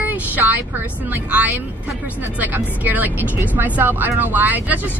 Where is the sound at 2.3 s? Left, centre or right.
Right.